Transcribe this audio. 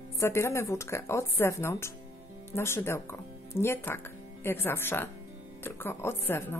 Zabieramy włóczkę od zewnątrz na szydełko. Nie tak jak zawsze, tylko od zewnątrz.